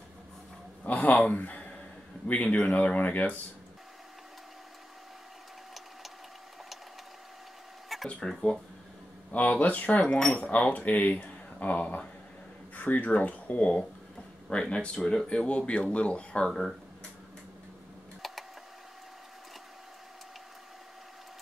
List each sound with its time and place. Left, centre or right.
0.8 s a sound: left
2.2 s speech: left
8.2 s speech: centre
9.3 s speech: left
10.0 s speech: centre
10.4 s speech: left
18.2 s a sound: centre